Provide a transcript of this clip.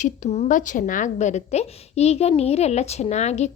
ತುಂಬ ಚೆನ್ನಾಗಿ ಬರುತ್ತೆ. ಈಗ ನೀರೆಲ್ಲ ಚೆನ್ನಾಗಿ.